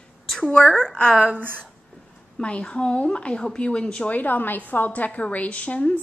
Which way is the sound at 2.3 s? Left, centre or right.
Left.